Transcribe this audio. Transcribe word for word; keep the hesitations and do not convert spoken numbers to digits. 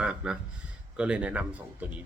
ากนะ ก็เลยแนะนำสองตัวนี้